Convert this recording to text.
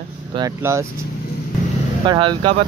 तो at last पर हल्का।